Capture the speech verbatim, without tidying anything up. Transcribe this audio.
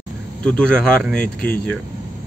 Тут дуже гарний такий.